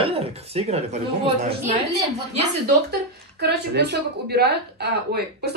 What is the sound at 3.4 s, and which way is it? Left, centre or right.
A woman's voice, right.